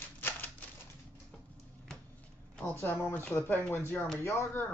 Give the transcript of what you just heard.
All-time moments for the Penguins, Jaromir Jagr. And